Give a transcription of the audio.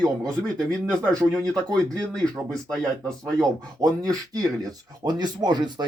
Розумієте, він не знає, що у нього не такої длины, щоб стоять на своєму. Он не Штирлиц, он не сможет стоять.